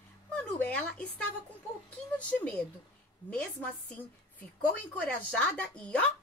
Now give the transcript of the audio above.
Manuela estava com um pouquinho de medo. Mesmo assim, ficou encorajada e ó,